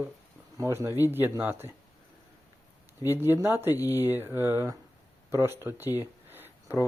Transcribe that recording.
Можна від'єднати. Від'єднати і просто ті.